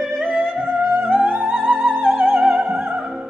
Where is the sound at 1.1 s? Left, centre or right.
Right.